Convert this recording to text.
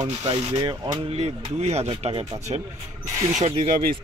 প্রাইসে অনলি 2000 টাকায় পাচ্ছেন। স্ক্রিনশট দিতে হবে।